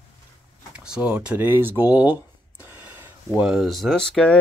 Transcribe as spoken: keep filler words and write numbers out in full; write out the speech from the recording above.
So today's goal was this guy.